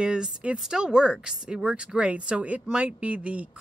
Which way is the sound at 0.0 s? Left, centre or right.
Centre.